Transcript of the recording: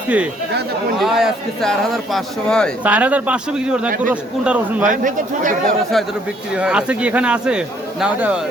ভাই আজকে 4500 ভাই। 4500 বিক্রি করছেন। কোনটা রসুন ভাই? ওটা বড় সাইজ, ওটা বিক্রি হয়। আছে কি এখানে আছে? না, ওটা।